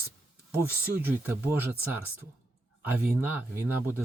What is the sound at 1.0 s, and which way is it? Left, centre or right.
Speech, centre.